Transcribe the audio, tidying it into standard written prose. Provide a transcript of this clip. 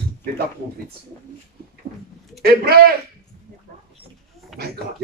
De ta prophétie. Hébreu, my God.